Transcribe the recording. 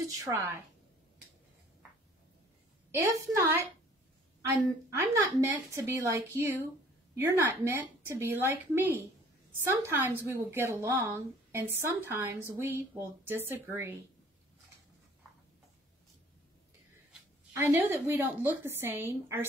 To try. If not, I'm not meant to be like you. You're not meant to be like me. Sometimes we will get along and sometimes we will disagree. I know that we don't look the same. Our